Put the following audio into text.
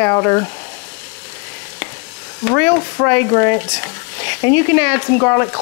Powder. Real fragrant. And you can add some garlic